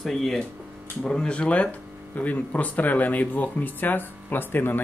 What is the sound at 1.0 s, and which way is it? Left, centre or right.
Speech, centre.